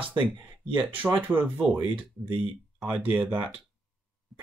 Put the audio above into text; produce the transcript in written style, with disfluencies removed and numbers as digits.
Thing, yeah, try to avoid the idea that